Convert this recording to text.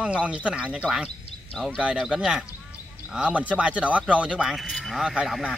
Ngon như thế nào nha các bạn. Ok, đeo kính nha. Đó, mình sẽ bay chế độ acro nha các bạn. Đó, khởi động nè.